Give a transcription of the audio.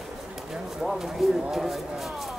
Volunteer.